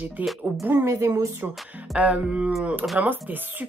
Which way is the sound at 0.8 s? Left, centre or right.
Right.